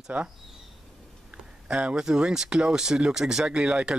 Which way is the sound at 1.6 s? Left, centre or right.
Right.